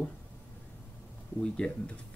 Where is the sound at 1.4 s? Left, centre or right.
Centre.